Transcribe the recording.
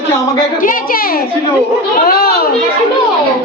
আমাকে একটা কি আছে? ও।